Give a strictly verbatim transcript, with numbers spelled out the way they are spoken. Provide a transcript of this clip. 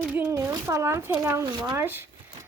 Günlüğüm falan falan var.